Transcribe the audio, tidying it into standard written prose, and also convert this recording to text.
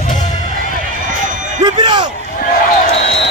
Rip it out!